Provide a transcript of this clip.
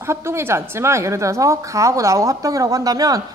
합동이지 않지만 예를 들어서 가하고 나하고 합동이라고 한다면.